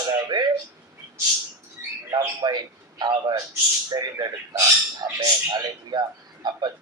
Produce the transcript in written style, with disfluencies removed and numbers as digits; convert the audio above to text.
நம்மை அவர் தெரிந்தெடுத்தார். ஆமென், அல்லேலூயா. அப்ப.